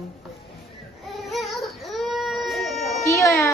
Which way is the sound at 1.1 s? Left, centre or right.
Centre.